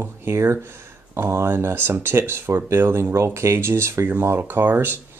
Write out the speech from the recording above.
Here on some tips for building roll cages for your model cars.